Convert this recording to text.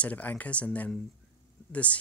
Set of anchors, and then this